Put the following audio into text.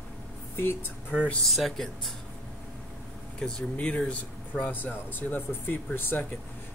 Feet per second, because your meters cross out. So you're left with feet per second.